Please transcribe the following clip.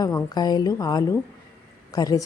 వంకాయలు, ఆలు కర్రీ.